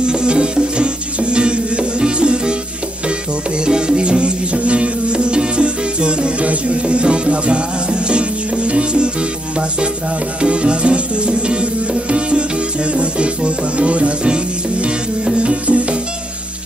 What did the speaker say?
Tô pé da vida, tô vendo a gente tão pra baixo, um baixo astral, um balanço, é muito pouco amor à vida.